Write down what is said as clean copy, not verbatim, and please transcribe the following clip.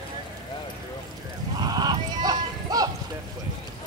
Step way.